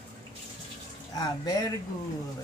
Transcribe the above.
Ah, very good.